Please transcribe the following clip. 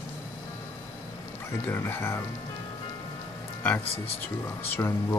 Probably didn't have access to a certain